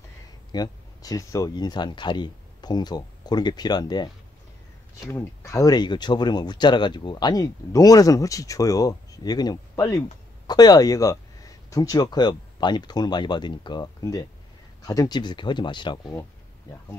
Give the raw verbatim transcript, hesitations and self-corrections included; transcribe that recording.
예? 질소, 인산, 가리, 봉소 그런 게 필요한데, 지금은 가을에 이걸 줘버리면 웃자라 가지고, 아니 농원에서는 훨씬 줘요. 얘 그냥 빨리 커야, 얘가 둥치가 커야 많이 돈을 많이 받으니까. 근데 가정집에서 이렇게 하지 마시라고. 야, 한번.